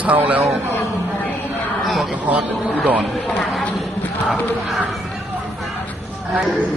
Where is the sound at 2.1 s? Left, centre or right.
Right.